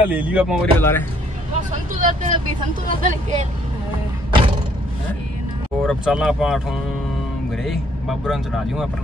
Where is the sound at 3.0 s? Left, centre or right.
Right.